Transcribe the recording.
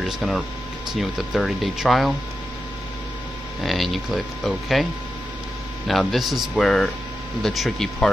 We're just going to continue with the 30-day trial, and you click OK. Now this is where the tricky part.